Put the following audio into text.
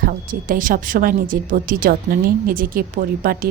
উচিত। তাই সবসময় নিজের প্রতি যত্ন নিন, নিজেকে পরিপাটি।